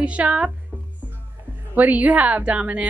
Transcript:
Shop. What do you have, Dominic?